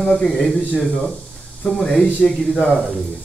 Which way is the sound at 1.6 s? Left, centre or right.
Centre.